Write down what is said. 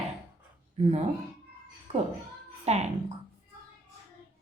न क, टँक.